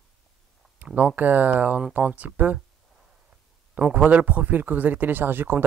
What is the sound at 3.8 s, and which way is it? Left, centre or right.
Speech, right.